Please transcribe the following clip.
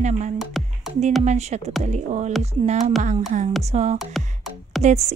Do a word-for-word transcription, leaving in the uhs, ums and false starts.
Naman, hindi naman siya totally all na maanghang. So, let's